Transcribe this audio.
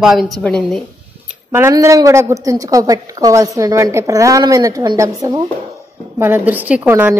భావించబడింది. మనందరం కూడా గుర్తుంచుకోబెట్టుకోవాల్సినటువంటి ప్రధానమైనటువంటి అంశము మన దృష్టికోణాన్ని.